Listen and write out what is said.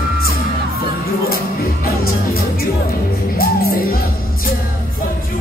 Funk you up, uptown funk you up. I say uptown funk you.